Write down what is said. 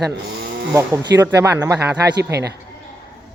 ท่านบอกผมขี่รถแต่บ้านนะมาหาท้ายคลิปให้นะ